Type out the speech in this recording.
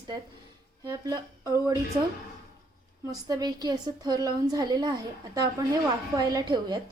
हे आपलं अळूवडीचं मस्तपैकी असं थर लावून झालेलं आहे. आता आपण हे वाफवायला ठेवूयात.